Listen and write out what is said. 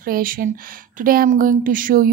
Creation. Today I'm going to show you